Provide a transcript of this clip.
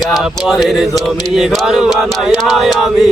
পরের জমি ঘর বানাইয়া আমি।